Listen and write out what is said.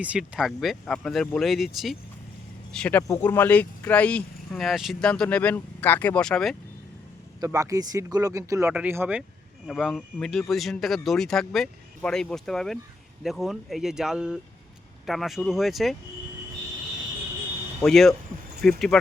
Seat থাকবে, আপনাদের বলেই দিচ্ছি, সেটা পুকুর মালিকরাই সিদ্ধান্ত নেবেন কাকে বসাবে। তো বাকি সিটগুলো কিন্তু লটারি হবে এবং মিডল পজিশন থেকে দড়ি থাকবে, পরেই বসতে পারবেন। দেখুন এই যে জাল টানা শুরু হয়েছে, ওই যে 50।